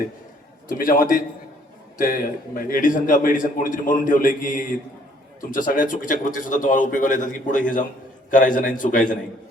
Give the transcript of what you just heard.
तुम्ही जेव्हा ते ते एडिसन का मेडिसन कोणीतरी म्हणून ठेवले की तुमच्या सगळ्या चुकीच्या कृती सुद्धा तुम्हाला उपयोगाला येतात की पुढे हे जाऊन करायचं नाही, चुकायचं नाही.